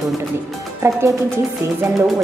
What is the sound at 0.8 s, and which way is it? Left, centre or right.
Speech, right.